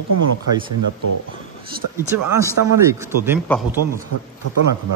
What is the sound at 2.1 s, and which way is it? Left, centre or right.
Speech, right.